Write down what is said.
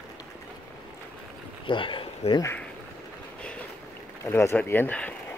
So, then, and that's at the end.